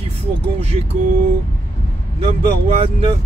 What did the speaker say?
Fourgon Gecko number one.